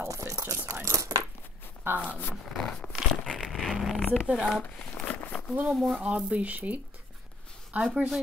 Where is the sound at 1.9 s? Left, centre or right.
Right.